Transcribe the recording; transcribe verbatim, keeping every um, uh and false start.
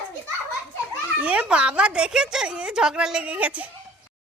এ বাবা দেখেছো, এ ঝগড়া লেগে গেছে।